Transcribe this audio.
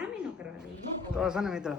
તો છે ને મિત્રો.